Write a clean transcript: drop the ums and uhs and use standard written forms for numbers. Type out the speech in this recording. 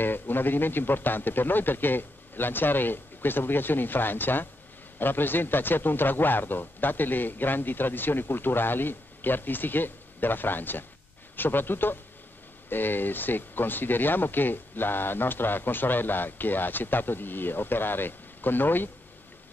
Un avvenimento importante per noi perché lanciare questa pubblicazione in Francia rappresenta certo un traguardo, date le grandi tradizioni culturali e artistiche della Francia, soprattutto se consideriamo che la nostra consorella che ha accettato di operare con noi.